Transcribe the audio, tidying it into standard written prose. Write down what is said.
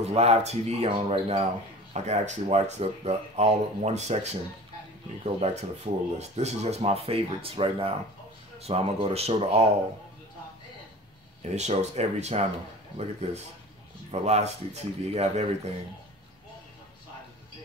Live TV on right now, I can actually watch the all one section. You go back to the full list. This is just my favorites right now. So I'm gonna go to show to all, and it shows every channel. Look at this. Velocity TV, you have everything.